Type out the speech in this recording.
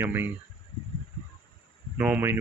महीने 9 महीने।